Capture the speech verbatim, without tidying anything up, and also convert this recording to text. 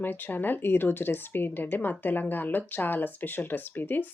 My channel. ఈరోజు recipe ఏంటంటే మా తెలంగాణలో చాలా స్పెషల్ రెసిపీ ఇది.